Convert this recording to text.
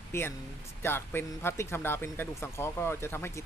เปลี่ยนจากเป็นพลาสติกธรรมดาเป็นกระดูกสังเคราะห์ก็จะทำให้กี